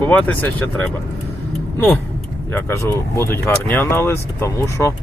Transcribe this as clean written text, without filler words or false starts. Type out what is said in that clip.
Лікуватися ще треба. Ну, я кажу, будуть гарні аналізи, тому що.